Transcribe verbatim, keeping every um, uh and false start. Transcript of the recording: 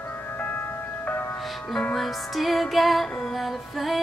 No, I've still got a lot of fight.